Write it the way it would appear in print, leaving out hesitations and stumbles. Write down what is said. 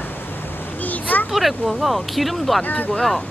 숯불에 구워서 기름도 안 튀고요.